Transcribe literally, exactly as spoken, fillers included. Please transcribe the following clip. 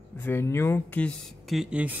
The new Q X.